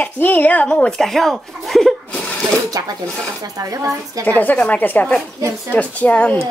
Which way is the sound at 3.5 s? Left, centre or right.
Right.